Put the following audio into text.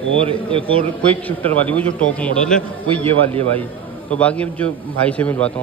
और एक और क्विक शिफ्टर वाली वो जो टॉप मॉडल है वो ये वाली है भाई। तो बाकी जो भाई से मिलवाता हूँ।